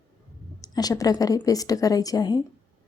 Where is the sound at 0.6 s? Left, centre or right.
Centre.